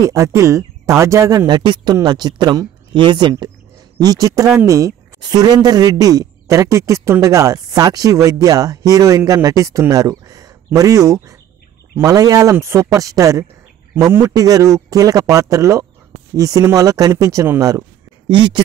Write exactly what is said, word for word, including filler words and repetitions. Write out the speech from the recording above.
అఖిల్ తాజాగా నటిస్తున్న చిత్రం ఏజెంట్. ఈ చిత్రాన్ని సురేందర్ రెడ్డి తెరకెక్కిస్తుండగా సాక్షి వైద్య హీరోయిన్గా నటిస్తున్నారు. మరియు మలయాళం సూపర్ స్టార్ మమ్ముట్టి గారు కీలక పాత్రలో ఈ సినిమాలో కనిపించనున్నారు. ఈ.